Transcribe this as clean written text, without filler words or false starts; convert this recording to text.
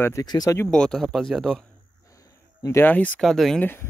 Tem que ser só de bota, rapaziada, ó. Ainda é arriscado ainda.